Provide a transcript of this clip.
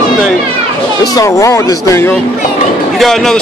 Thing. There's something wrong with this thing, yo. You got another